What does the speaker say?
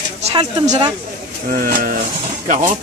شحال الطنجره؟ 40.